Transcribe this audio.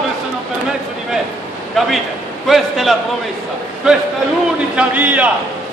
Se non per mezzo di me, capite? Questa è la promessa, questa è l'unica via.